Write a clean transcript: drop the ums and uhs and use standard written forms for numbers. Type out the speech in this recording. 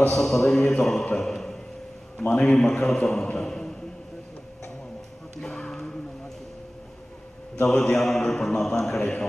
அரச பதவியே திறந்துட்டார், மனைவி மக்களை திறந்துட்டார். தவ தியானங்கள் பண்ணால் தான் கிடைக்கும்.